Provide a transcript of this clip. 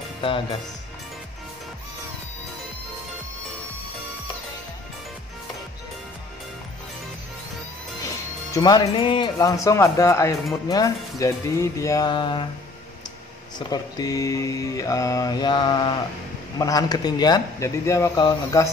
Kita gas. Cuman ini langsung ada air mode-nya, jadi dia seperti ya menahan ketinggian, jadi dia bakal ngegas.